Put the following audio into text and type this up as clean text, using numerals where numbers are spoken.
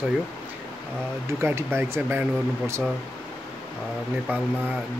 यो Ducati bike चाहिँ ब्यान गर्नुपर्छ नेपालमा।